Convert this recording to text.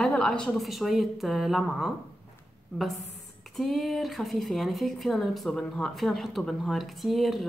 هذا ال eye shadow في شوية لمعة بس كتير خفيفة، يعني فينا نلبسه بالنهار، فينا نحطه بالنهار كتير.